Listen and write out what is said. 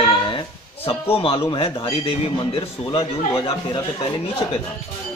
हैं, सबको मालूम है धारी देवी मंदिर 16 जून 2013 से पहले नीचे पे था।